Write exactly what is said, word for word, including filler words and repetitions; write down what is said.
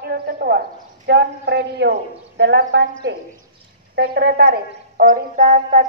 Wakil Ketua John Fredio delapan C. Sekretaris Orisa.